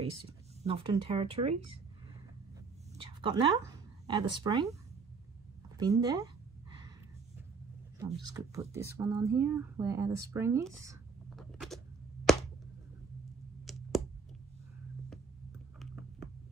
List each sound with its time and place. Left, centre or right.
0.3 s speech: centre
3.0 s a woman's voice: centre
5.8 s speech: centre
8.0 s speech: centre
12.3 s a sound: centre
15.8 s a sound: centre